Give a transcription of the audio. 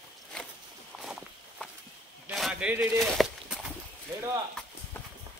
Guide ED. Guide.